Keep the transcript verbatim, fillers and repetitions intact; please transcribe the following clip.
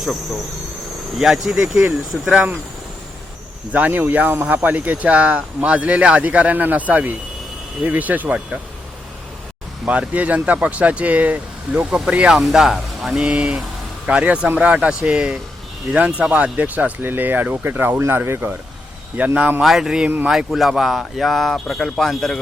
शकतो, याची देखील सुतराम जाणीव या महापालिकेच्या माजलेल्या अधिकाऱ्यांना नसावी, हे विशेष वाटतं. भारतीय जनता पक्षाचे लोकप्रिय आमदार आणि कार्यसम्राट असे विधानसभा अध्यक्ष असलेले ॲडव्होकेट राहुल नार्वेकर यांना माय ड्रीम माय कुलाबा या प्रकल्पाअंतर्गत.